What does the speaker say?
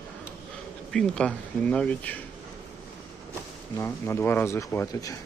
Пінка, і навіть на два рази хватить.